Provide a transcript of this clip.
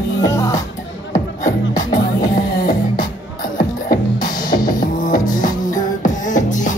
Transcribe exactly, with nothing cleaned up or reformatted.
모든 걸.